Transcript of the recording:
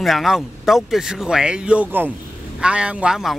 Nhận không? Tốt cho sức khỏe vô cùng. Ai ăn quả mọng.